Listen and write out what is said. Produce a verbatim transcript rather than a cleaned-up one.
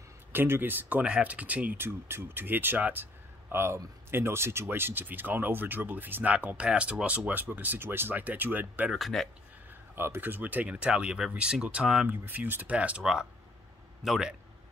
Kendrick is gonna have to continue to, to, to hit shots um, in those situations. If he's gonna over dribble, if he's not gonna pass to Russell Westbrook in situations like that, you had better connect, uh, because we're taking a tally of every single time you refuse to pass the rock. Know that.